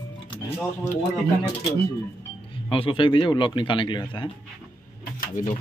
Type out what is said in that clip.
हाँ, उसको फेंक दीजिए, वो लॉक निकालने के लिए रहता है। अभी दो।